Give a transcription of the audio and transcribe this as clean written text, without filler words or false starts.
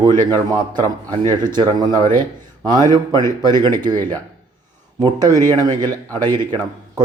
ആനുകൂല്യങ്ങൾ മാത്രം അന്വേഷിച്ചിറങ്ങുന്നവരെ ആരും പരിഗണിക്കുകയില്ല. മുട്ട വിരിയണമെങ്കിൽ അടയിരിക്കണം.